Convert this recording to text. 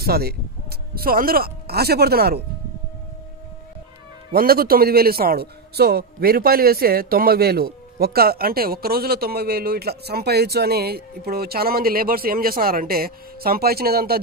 వస్తుంది. సో అందరూ ఆశపడుతున్నారు. 100కు 9,000 ఇస్తున్నాడు. సో 1000 రూపాయలు వేస్తే 90,000. ఒక్క రోజులో 90,000 ఇట్లా సంపాదించు అని ఇప్పుడు చాలా మంది లేబర్స్ ఏం చేస్తున్నారంటే సంపాదించినదంతా.